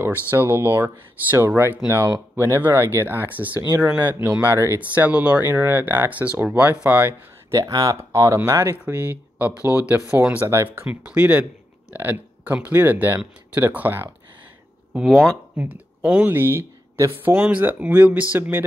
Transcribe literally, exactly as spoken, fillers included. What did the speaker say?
Or cellular. So right now, whenever I get access to internet, no matter it's cellular internet access or Wi-Fi, the app automatically upload the forms that I've completed, uh, completed them to the cloud. One, only the forms that will be submitted.